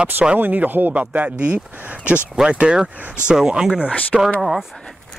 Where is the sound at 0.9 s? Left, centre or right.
Right.